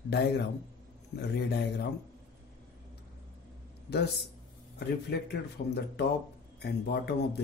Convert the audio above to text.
Diagram, ray diagram. Thus reflected from the top and bottom of the